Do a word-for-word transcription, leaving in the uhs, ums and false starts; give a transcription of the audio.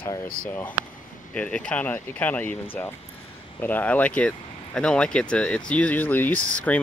Tires, so it, it kinda it kinda evens out. But uh, I like it. I don't like it to. It's usually used to scream.